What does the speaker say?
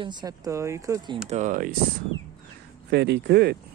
Set toy, cooking toys. Very good.